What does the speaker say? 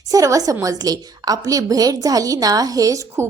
सर्व समजले. आपली भेट झाली ना, हेच खूप.